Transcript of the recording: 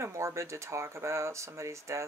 Of morbid to talk about somebody's death.